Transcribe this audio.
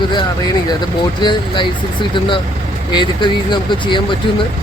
ഇത് അറിയണമെങ്കിൽ, അത് ബോട്ടിന് ലൈസൻസ് കിട്ടുന്ന ഏതൊക്കെ രീതി നമുക്ക് ചെയ്യാൻ പറ്റുമെന്ന്.